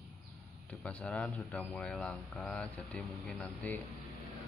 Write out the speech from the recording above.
Di pasaran sudah mulai langka, jadi mungkin nanti.